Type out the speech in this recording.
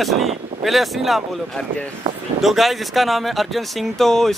असली, पहले असली नाम बोलो। अर्जन सिंह। तो गाइस इसका नाम है अर्जन सिंह। तो।